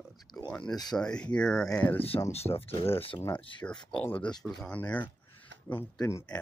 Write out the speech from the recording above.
Let's go on this side here. I added some stuff to this. I'm not sure if all of this was on there. Well, didn't add.